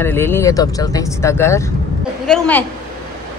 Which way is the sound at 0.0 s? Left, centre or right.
Centre.